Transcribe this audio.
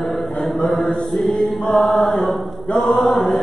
And mercy mild, God.